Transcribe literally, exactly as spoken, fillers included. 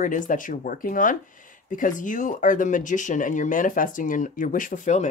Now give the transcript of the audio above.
It is that you're working on, because you are the magician and you're manifesting your, your wish fulfillment.